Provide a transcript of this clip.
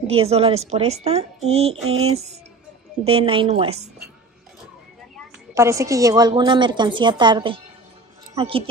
$10 por esta y es de Nine West. Parece que llegó alguna mercancía tarde. Aquí.